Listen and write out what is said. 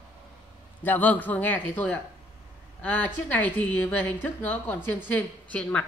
Dạ vâng, thôi nghe thế thôi ạ. Chiếc này thì về hình thức nó còn xem xem, trên mặt.